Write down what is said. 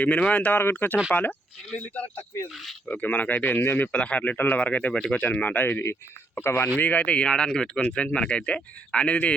Minimum ఎంత వరకు పెట్టుకోవచ్చు పాలు? 8 లీటర్లకు తక్కువ. ఓకే, మనకైతే 8, 16 లీటర్ల వరకు అయితే పెట్టుకోవచ్చు అనమాట. ఇది ఒక వన్ వీక్ అయితే ఈనాడానికి పెట్టుకోండి ఫ్రెండ్స్ మనకైతే. అనేది.